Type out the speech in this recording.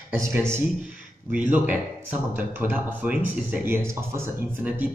As you can see, we look at some of the product offerings is that it has offers an infinity.